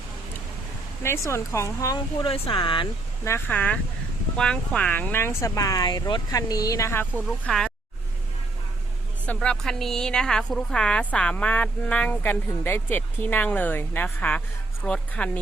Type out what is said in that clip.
ในส่วนของห้องผู้โดยสารนะคะ กว้างขวางนั่งสบายรถคันนี้นะคะ คุณลูกค้า สำหรับคันนี้นะคะ คุณลูกค้าสามารถนั่งกันถึงได้ 7 ที่นั่งเลยนะคะ รถคันนี้